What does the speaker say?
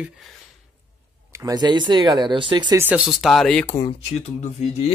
Mas é isso aí, galera. Eu sei que vocês se assustaram aí com o título do vídeo aí.